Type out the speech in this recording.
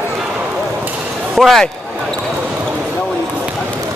Jorge.